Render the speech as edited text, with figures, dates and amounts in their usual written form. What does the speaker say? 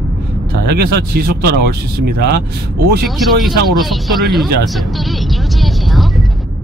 자, 여기서 지속도 나올 수 있습니다. 50km 이상으로 속도를 유지하세요. 속도를 유지하세요.